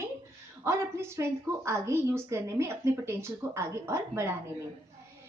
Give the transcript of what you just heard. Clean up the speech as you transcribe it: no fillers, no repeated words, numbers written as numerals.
और अपनी स्ट्रेंथ को आगे यूज करने में, अपने पोटेंशियल को आगे और बढ़ाने में।